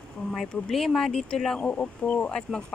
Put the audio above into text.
Kung may problema, dito lang uupo at.